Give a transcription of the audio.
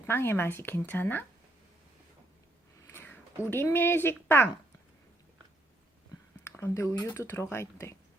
빵의 맛이 괜찮아? 우리 밀식빵. 그런데 우유도 들어가 있대.